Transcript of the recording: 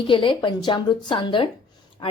केले पंचामृत सांदण.